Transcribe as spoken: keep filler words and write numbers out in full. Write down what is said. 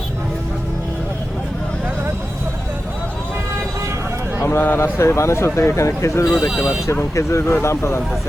আমরা রাজশাহী বানেশ্বর থেকে এখানে খেজুর গুড় দেখতে পাচ্ছি এবং খেজুর গুড়ের দামটা জানতেছি।